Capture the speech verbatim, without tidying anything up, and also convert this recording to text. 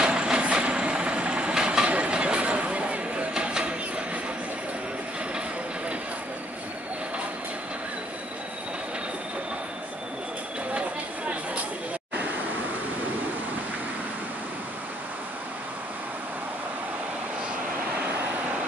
(no speech)